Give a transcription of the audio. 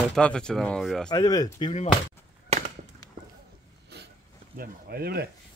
Tata će da vam objasni. Ajde bre, pivni malo. Daj malo, ajde bre.